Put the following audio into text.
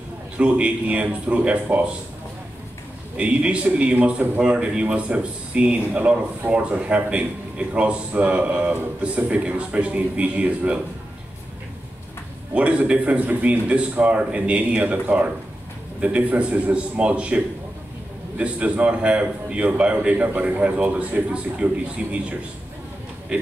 Through ATMs, through EFTPOS. Recently, you must have heard and you must have seen a lot of frauds are happening across Pacific and especially in Fiji as well. What is the difference between this card and any other card? The difference is a small chip. This does not have your biodata, but it has all the safety, security features. It